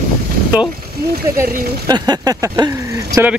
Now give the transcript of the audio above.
तो मुंह पे कर रही हूँ। चलो अभी।